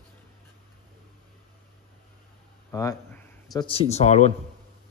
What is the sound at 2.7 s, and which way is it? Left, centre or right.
Speech, centre.